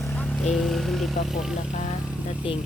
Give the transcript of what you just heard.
Eh, hindi pa po nakadating.